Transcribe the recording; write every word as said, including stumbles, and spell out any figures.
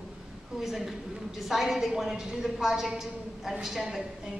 who was in, who decided they wanted to do the project, didn't understand the.